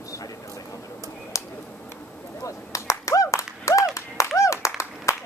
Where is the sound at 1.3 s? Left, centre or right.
Left.